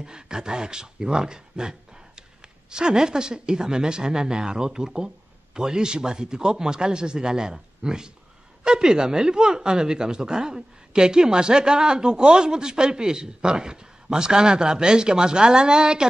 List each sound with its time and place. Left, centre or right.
0.0 s speech: right